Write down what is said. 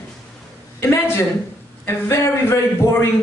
Imagine a very, very boring